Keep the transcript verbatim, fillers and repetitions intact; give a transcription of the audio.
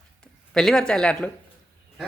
પહેલી વાર ચાલે આટલું.